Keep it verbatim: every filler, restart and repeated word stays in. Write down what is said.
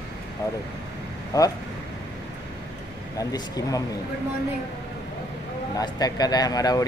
और और नंदिश की mummy. Good morning. नाश्ता कर रहा है हमारा।